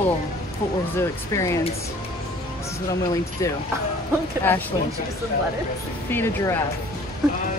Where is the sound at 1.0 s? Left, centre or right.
Centre.